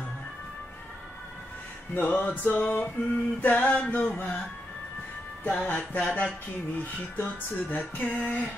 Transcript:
望んだのはただ君一つだけ。